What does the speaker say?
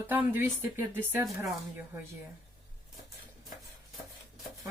Там 250 грам його є.